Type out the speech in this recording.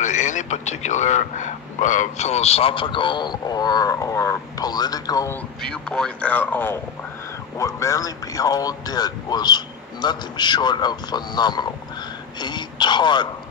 Any particular philosophical or political viewpoint at all. What Manly P. Hall did was nothing short of phenomenal. He taught.